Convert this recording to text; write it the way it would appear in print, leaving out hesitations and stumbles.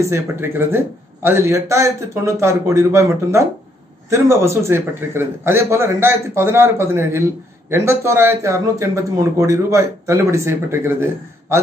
செய்யப்பட்டிருக்கிறது. அதில் 8,096 கோடி ரூபாய் மட்டும்தான் திரும்ப வசூல் செய்யப்பட்டிருக்கிறது. அதே போல 2016-17 81,683 கோடி ரூபாய் தள்ளுபடி செய்யப்பட்டிருக்கிறது.